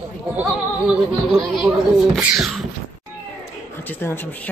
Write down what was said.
I'm just doing some.